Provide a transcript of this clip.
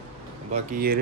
बाकी ये।